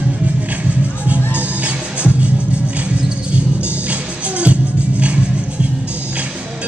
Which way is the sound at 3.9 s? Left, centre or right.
Right.